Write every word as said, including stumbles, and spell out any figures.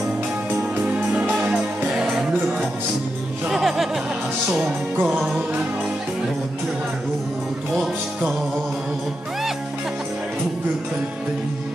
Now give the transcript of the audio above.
Elle prend ses jambes à son corps, au drugstore, pour que Pépé.